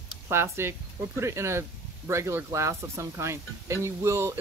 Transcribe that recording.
plastic or put it in a regular glass of some kind, and you will